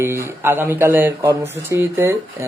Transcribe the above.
আগামীকালের কর্মসূচিতে।